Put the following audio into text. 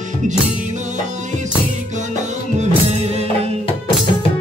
जीना इसी का नाम है।